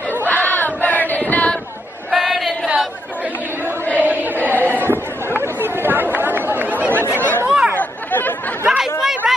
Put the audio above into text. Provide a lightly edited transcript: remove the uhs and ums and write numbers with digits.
I'm burning up, burning up for you, baby. Give me more! Guys, wait,